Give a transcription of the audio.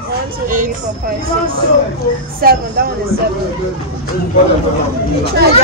1, 2, 3, 4, 5, 6, 7. That one is 7.